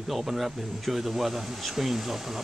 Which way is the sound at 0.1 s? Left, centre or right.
Centre.